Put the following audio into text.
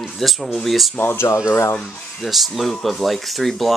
This one will be a small jog around this loop of like 3 blocks.